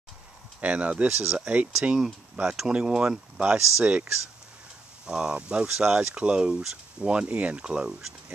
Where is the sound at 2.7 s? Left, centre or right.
Centre.